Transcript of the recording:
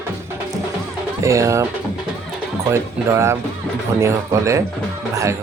এয়া দৰা ভনীয়েকসকলে ভাই।